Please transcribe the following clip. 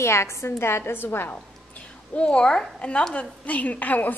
Accent that as well. Or another thing I will